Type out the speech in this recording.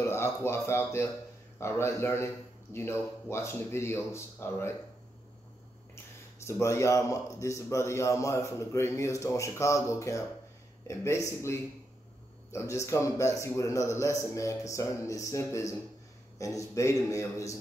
The Aquaf out there, all right, learning, you know, watching the videos, all right. It's the brother y'all. This is the brother y'all Maya from the Great Millstone Chicago camp, and basically, I'm just coming back to you with another lesson, man, concerning this simpism and this beta maleism.